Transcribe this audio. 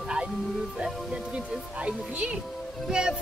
Eine Möwe, der dritte ist ein Reh. Wer